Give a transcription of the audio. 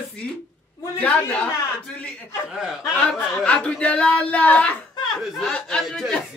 Jana hatujalala. Chelsea.